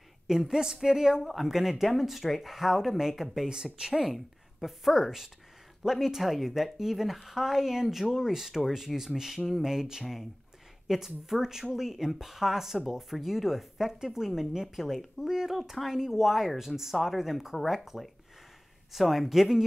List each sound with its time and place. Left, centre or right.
0.3 s speech: centre
1.2 s speech: centre
4.1 s a woman's voice: centre